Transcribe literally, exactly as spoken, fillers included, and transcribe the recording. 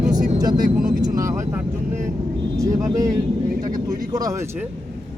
Inclusive যাতে কোনো কিছু না হয়, তার জন্যে যেভাবে এটাকে তৈরি করা হয়েছে।